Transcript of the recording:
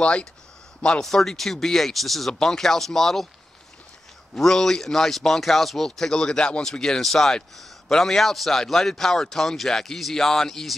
Light, model 32BH. This is a bunkhouse model. Really nice bunkhouse. We'll take a look at that once we get inside. But on the outside, lighted power tongue jack, easy on, easy.